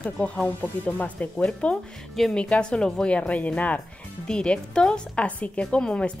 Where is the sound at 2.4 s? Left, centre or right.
Left.